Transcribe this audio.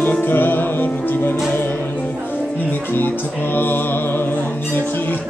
Le cœur du bonheur. Ne me quitte pas, ne me quitte.